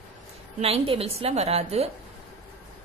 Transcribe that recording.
9 டேபிள்ஸில் வராது.